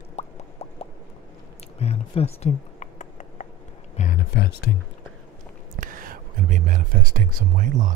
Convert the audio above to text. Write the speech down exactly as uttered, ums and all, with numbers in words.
Manifesting. Manifesting. We're gonna be manifesting some weight loss.